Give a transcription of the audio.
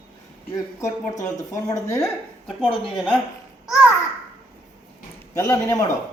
Cut ಮಾಡ್ತಾಳಂತ phone ಮಾಡೋದು ನೀನೇ, cut ಮಾಡೋದು ನೀನೇನಾ? ಎಲ್ಲ ನೀನೇ ಮಾಡು.